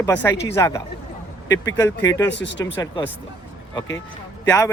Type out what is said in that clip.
बसायची जागा typical theatre सिस्टमसारखं असतं, ओके. त्या.